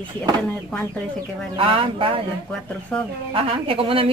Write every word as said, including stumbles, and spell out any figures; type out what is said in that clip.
Siete, no sé cuánto dice que vale. Ah, vaya. Los cuatro soles. Ajá, que como una.